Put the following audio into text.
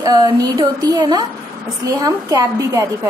Need होती है ना, इसलिए हम कैप भी कैरी करते।